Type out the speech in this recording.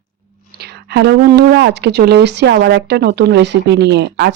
Hello বন্ধুরা, আজকে চলে এসেছি আবার একটা নতুন রেসিপি নিয়ে। আজ।